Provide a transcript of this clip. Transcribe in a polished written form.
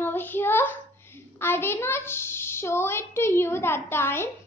Over here, I did not show it to you that time.